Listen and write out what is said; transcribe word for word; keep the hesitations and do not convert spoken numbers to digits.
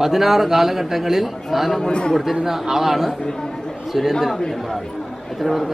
പതിനാറ് കാലഘട്ടങ്ങളിൽ സാധനം കൊണ്ട് കൊടുത്തിരുന്ന ആളാണ് സുരേന്ദ്രൻ എമ്പ്രാട്. എത്ര പേർക്ക്?